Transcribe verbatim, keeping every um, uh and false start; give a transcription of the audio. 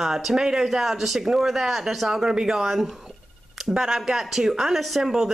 Uh, tomatoes out. Just ignore that. That's all gonna be gone. But I've got to unassemble.